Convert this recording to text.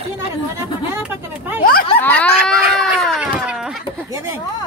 Para que me paguen. Ah.